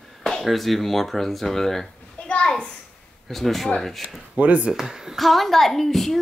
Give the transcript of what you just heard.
There's even more presents over there. Hey guys. There's no shortage. What is it? Colin got new shoes.